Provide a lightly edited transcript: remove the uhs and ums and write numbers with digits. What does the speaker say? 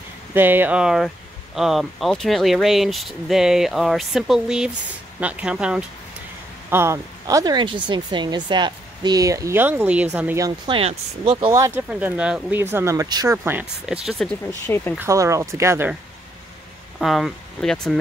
They are alternately arranged. They are simple leaves, not compound. Other interesting thing is that the young leaves on the young plants look a lot different than the leaves on the mature plants. It's just a different shape and color altogether. We got some